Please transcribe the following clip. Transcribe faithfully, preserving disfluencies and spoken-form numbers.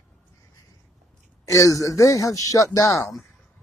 is they have shut down.